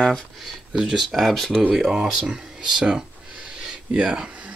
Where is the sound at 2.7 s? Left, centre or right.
Centre.